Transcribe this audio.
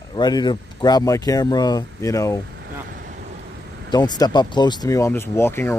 Ready to grab my camera, you know. Yeah. Don't step up close to me while I'm just walking around.